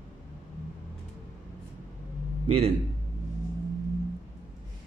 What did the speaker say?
Miren.